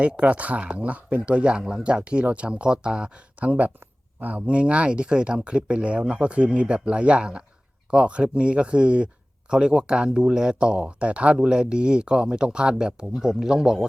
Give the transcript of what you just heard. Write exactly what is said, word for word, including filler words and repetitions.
กระถางเนาะเป็นตัวอย่างหลังจากที่เราชำข้อตาทั้งแบบ ง่ายๆที่เคยทำคลิปไปแล้วเนาะก็คือมีแบบหลายอย่างอ่ะก็คลิปนี้ก็คือเขาเรียกว่าการดูแลต่อ แต่ถ้าดูแลดีก็ไม่ต้องพลาดแบบผมผมนี่ต้องบอกว่า